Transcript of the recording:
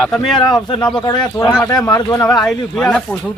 તમે યાર આ અવસર ના બગાડો યાર, થોડા માટે મારે જોવાને હવે આયેલી ઊભી યાર. મને પૂછવું.